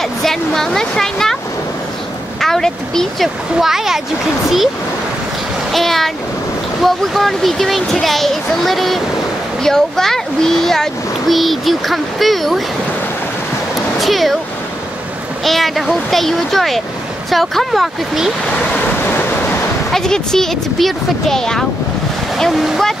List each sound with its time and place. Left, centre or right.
0.2 s speech: centre
2.4 s speech: centre
3.6 s a child's voice: centre
5.7 s a child's voice: centre
13.9 s speech: centre
15.4 s a child's voice: centre
19.0 s waves: left
19.9 s a child's voice: centre